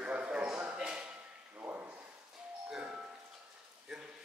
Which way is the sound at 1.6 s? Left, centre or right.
Right.